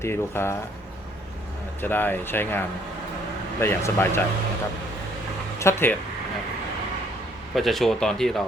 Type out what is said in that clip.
ที่ลูกค้า จะได้ใช้งาน ได้อย่างสบายใจนะครับ Shortage นะครับ ก็จะโชว์ตอนที่เรา